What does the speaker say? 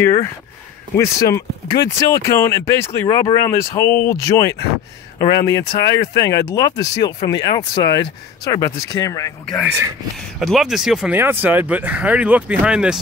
Here with some good silicone and basically rub around this whole joint, around the entire thing. I'd love to seal it from the outside. Sorry about this camera angle, guys. I'd love to seal from the outside, but I already looked behind this.